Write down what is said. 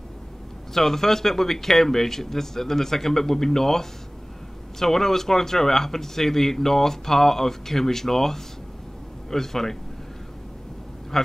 So the first bit would be Cambridge, then the second bit would be North. So when I was scrolling through it, I happened to see the north part of Cambridge North. It was funny.